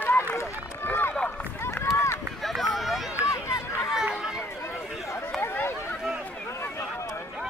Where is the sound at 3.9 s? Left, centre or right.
Centre.